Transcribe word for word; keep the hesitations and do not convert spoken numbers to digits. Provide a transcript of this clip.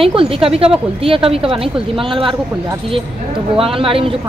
नहीं खुलती, कभी कभी खुलती है, कभी कभी नहीं खुलती। मंगलवार को खुल जाती है। तो वो आंगनबाड़ी में जो।